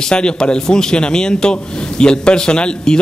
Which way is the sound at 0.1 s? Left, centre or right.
Centre.